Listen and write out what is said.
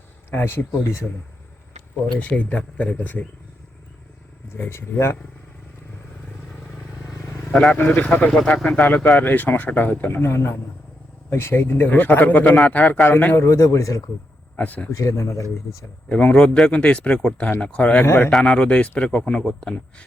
আসি পড়েছিল, পরে সেই ডাক্তারের কাছে যাই সেরিয়া। তাহলে আপনি যদি সতর্ক থাকতেন তাহলে তো আর এই সমস্যাটা হতো না। না না না, ওই সেই দিন সতর্কতা না থাকার কারণে রোদে পড়েছিল খুব। আচ্ছা, কুশিরের দানাদার বেশি দিচ্ছিল। এবং রোদে কিন্তু স্প্রে করতে হয় না, একবারে টানা রোদে স্প্রে কখনো করতে না।